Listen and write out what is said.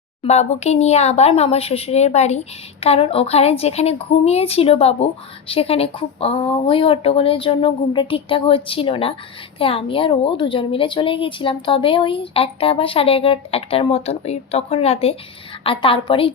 বাবুকে নিয়ে আবার মামা শ্বশুরের বাড়ি, কারণ ওখানে যেখানে ঘুমিয়েছিল বাবু সেখানে খুব হই হট্টগোলের জন্য ঘুমটা ঠিকঠাক হচ্ছিল না। তাই আমি আর ও দুজন মিলে চলে গেছিলাম, তবে ওই 1টা বা 11:30 1টার মতন ওই তখন রাতে। আর তারপরেই।